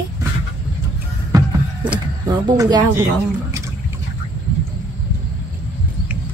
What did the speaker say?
Nó bung ra không còn.